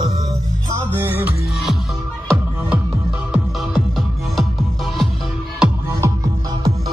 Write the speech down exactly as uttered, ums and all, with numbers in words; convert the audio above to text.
حبيبي.